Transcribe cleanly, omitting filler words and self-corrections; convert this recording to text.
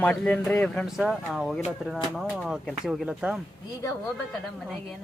ಮಾಡಿಲ್ಲೇನ್ರಿ friends? ಹೋಗಿಲ್ಲತ್ರಿ ನಾನು, ಕೆಲ್ಸ ಹೋಗಿಲ್ಲತ್ತ. ಈಗ ಹೋಗ್ಬೇಕಲ್ಲ ಮನೆಗೆ.